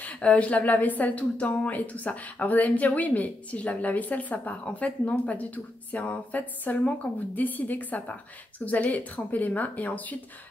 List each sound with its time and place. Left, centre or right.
0.0 s speech: left